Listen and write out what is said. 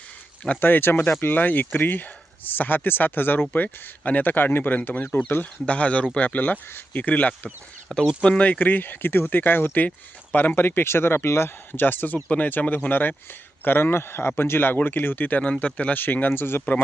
आता याच्यामध्ये आपल्याला एकरी 6,000 ते 7,000 रुपये आणि आता काढणीपर्यंत म्हणजे टोटल 10,000 रुपये आपल्याला एकरी लागतात. आता उत्पन्न एकरी किती होते, काय होते, पारंपरिकपेक्षा तर आपल्याला जास्तच उत्पन्न याच्यामध्ये होणार आहे, कारण आपण जी लागवड केली होती त्यानंतर त्याला शेंगांचं जे प्रमाण.